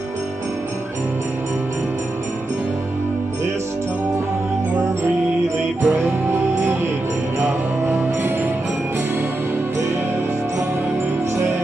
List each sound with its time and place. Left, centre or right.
5.9 s music: right
7.4 s music: right